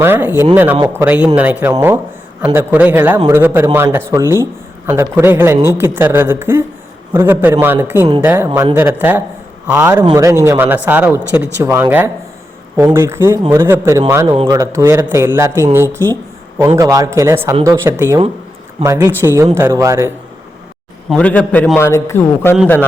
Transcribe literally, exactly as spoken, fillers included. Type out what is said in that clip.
என்ன நம்ம குறைன்னு நினைக்கிறோமோ அந்த குறைகளை முருகப்பெருமான்கிட்ட சொல்லி அந்த குறைகளை நீக்கி தர்றதுக்கு முருகப்பெருமானுக்கு இந்த மந்திரத்தை ஆறு முறை நீங்கள் மனசார உச்சரித்து வாங்க. உங்களுக்கு முருகப்பெருமான் உங்களோட துயரத்தை எல்லாத்தையும் நீக்கி உங்கள் வாழ்க்கையில் சந்தோஷத்தையும் மகிழ்ச்சியையும் தருவார். முருகப்பெருமானுக்கு உகந்த.